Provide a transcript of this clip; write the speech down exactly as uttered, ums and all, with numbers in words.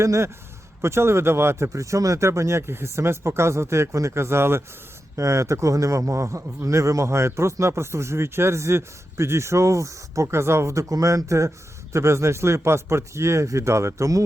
Почали видавати, причому не треба ніяких смс показувати, як вони казали. Е, такого не вимага- не вимагають. Просто-напросто в живій черзі підійшов, показав документи, тебе знайшли, паспорт є, віддали. Тому